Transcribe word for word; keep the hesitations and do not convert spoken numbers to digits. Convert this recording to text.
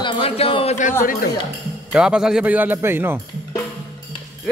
La marcha o va a ser el torito. ¿Te va a pasar siempre ayudarle a Pei? No.